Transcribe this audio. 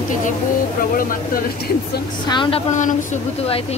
ଯିବୁ, ପ୍ରବଳ ମାତ୍ରାରେ ଟେନସନ୍। ସାଉଣ୍ଡ ଆପଣମାନଙ୍କୁ ଶୁଭୁଥିବ, I think.